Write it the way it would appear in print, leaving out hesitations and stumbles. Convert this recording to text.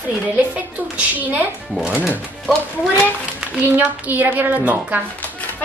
Offrire le fettuccine. Buone. Oppure gli gnocchi, i ravioli alla zucca.